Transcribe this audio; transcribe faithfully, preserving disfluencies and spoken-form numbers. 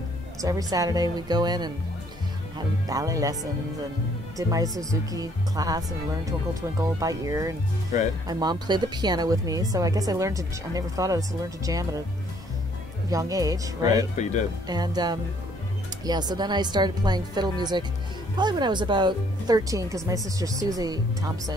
So every Saturday we'd go in and had ballet lessons and did my Suzuki class and learned Twinkle Twinkle by ear. And Right. my mom played the piano with me, so I guess I learned to, I never thought of this, I learned to jam at a young age, right? Right, but you did. And, um, yeah, so then I started playing fiddle music probably when I was about thirteen, 'cause my sister Susie Thompson